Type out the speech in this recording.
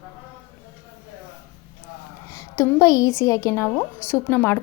ತುಂಬ ಈಸಿಯಾಗಿ ನಾವು ಸೂಪ್ನ.